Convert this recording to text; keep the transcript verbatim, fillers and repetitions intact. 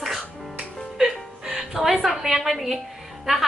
ทำไมสำเนียงเป็นอย่างนี้นะคะ